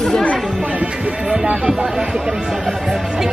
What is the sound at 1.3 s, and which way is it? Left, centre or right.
Speech, right.